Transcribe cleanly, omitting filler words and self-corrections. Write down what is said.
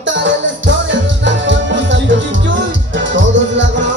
Contaré la historia de una famosa persona. Todos la